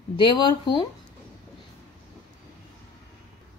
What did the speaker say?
They were whom?